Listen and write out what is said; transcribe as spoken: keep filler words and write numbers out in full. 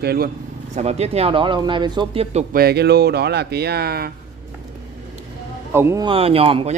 Ok luôn. Sản phẩm tiếp theo đó là hôm nay bên shop tiếp tục về cái lô đó là cái uh, ống nhòm có.